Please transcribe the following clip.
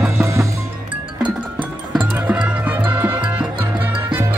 (no speech)